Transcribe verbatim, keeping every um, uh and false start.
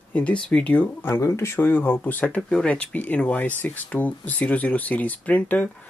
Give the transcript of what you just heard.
In this video, I'm going to show you how to set up your H P Envy six two zero zero series printer.